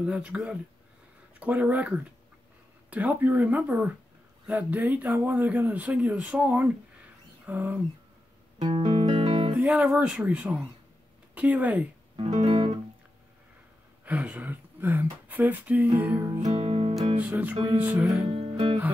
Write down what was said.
That's good. It's quite a record. To help you remember that date, I wanted to sing you a song, the anniversary song, Key of A. Has it been 50 years since we said